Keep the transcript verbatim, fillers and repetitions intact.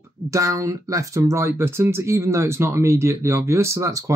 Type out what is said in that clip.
Down, left and right buttons, even though it's not immediately obvious, so that's quite